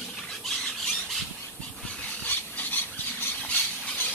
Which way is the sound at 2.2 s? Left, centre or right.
Left.